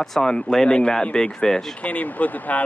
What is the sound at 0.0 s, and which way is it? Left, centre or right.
Speech, centre.